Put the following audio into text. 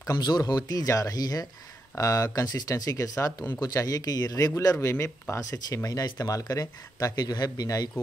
कमज़ोर होती जा रही है कंसिस्टेंसी के साथ, उनको चाहिए कि ये रेगुलर वे में 5 से 6 महीना इस्तेमाल करें ताकि जो है बीनाई को।